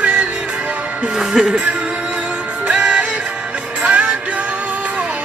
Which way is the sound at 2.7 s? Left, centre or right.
Centre.